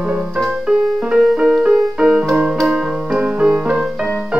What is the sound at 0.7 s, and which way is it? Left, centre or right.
Music, right.